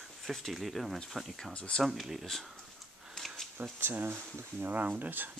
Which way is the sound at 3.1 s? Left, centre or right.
Centre.